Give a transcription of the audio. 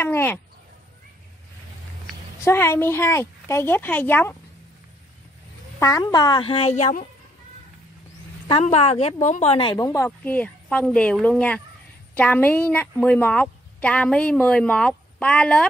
Ngàn. Số 22, cây ghép hai giống. 8 bo hai giống. 8 bo ghép 4 bo này 4 bo kia, phân đều luôn nha. Trà mi 11, Trà mi 11, 3 lớp.